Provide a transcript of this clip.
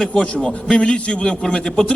Не хочемо. Ми міліцію будемо кормити по